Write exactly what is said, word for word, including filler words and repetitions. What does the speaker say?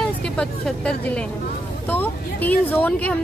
उसके पचहत्तर जिले हैं, तो तीन जोन के हम।